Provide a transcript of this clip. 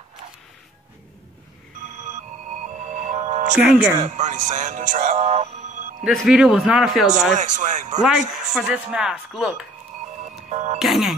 Gang gang. Bernie Sanders. Trap. This video was not a fail, guys. Swag, swag, Like for this mask. Look. Gang gang.